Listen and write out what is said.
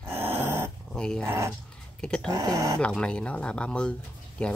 Thì cái kích thước cái lồng này nó là 30 dài.